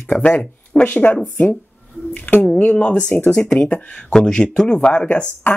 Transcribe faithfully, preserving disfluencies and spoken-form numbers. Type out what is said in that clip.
Velha vai chegar ao fim em mil novecentos e trinta, quando Getúlio Vargas